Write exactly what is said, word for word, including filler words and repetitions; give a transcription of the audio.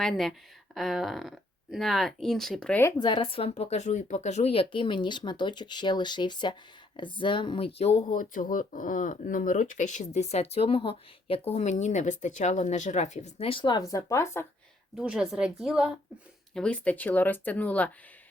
Мене е, на інший проєкт, зараз вам покажу і покажу, який мені шматочок ще лишився з мого цього е, номерочка шістдесят сьомого, якого мені не вистачало на жирафів. Знайшла в запасах, дуже зраділа, вистачило, розтягнула.